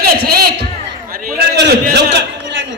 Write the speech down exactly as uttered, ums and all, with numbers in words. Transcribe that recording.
लगेच एक फुलांवरून लवकर.